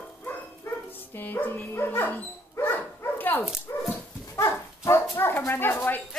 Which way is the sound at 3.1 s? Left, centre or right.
Left.